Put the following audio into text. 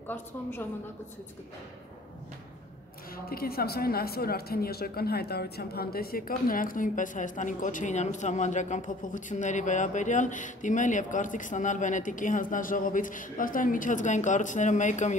Կարծում եմ ժամանակը ցույց կտա։ Տիկին Սամսոնյան այսօր արդեն ԵԺԿ-ն հայտարարությամբ հանդես եկավ, նրանք նույնպես Հայաստանին կոչ էին անում սահմանադրական փոփոխությունների վերաբերյալ դիմել եւ կարծիք ստանալ Վենետիկի հանձնաժողովից։ Փաստորեն միջազգային կառույցները մեկը։